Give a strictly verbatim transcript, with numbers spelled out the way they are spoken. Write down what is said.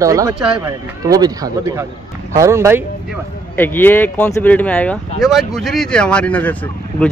एक बच्चा है भाई, तो वो भी दिखा दो। दिखा दो हारून भाई। एक ये कौन से ब्रीड में आएगा? ये भाई गुजरी है हमारी नजर से।